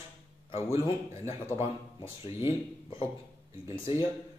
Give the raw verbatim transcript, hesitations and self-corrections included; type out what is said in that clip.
أولهم، لأن إحنا طبعا مصريين بحكم الجنسية.